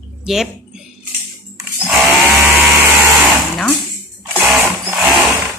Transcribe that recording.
เย็บ เนาะ